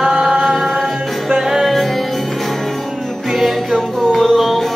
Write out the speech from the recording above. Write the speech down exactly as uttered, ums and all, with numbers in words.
จเป็น เพียงคำพูดลม